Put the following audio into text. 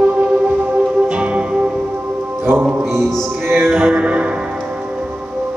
Don't be scared.